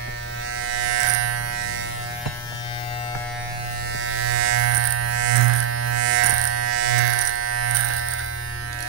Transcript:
(no speech)